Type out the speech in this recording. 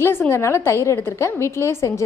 எக்லெஸ்ங்கிறனால தயிர் எடுத்திருக்கேன். வீட்டிலேயே செஞ்ச.